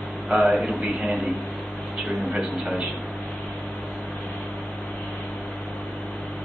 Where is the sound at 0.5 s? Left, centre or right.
Right.